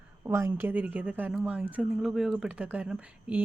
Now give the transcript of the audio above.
വാങ്ങിക്കാതിരിക്കരുത്. കാരണം വാങ്ങിച്ചത് നിങ്ങൾ ഉപയോഗപ്പെടുത്തുക. കാരണം ഈ